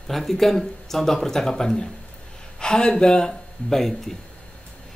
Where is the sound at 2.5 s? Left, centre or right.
Left.